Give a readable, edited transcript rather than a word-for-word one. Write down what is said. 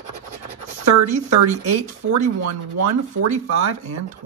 30, 38, 41, 1, 45, and 20.